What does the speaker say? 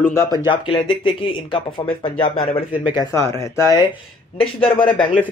बोलूंगा पंजाब के लिए। देखते हैं कि इनका परफॉर्मेंस पंजाब में आने वाले सीजन में कैसा रहता है। नेक्स्ट इधर है बैंगलोर।